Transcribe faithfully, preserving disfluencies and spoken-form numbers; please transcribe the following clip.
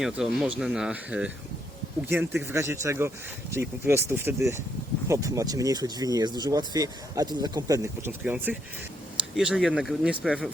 To można na e, ugiętych w razie czego, czyli po prostu wtedy hop, macie mniejszą dźwignię, jest dużo łatwiej, ale to dla kompletnych początkujących. Jeżeli jednak nie sprawia.